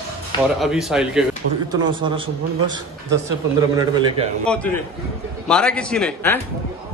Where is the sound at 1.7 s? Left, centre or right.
Centre.